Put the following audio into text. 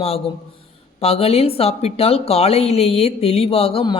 ஆகும். பகலில் சாப்பிட்டால் காலையிலேயே தெளிவாக.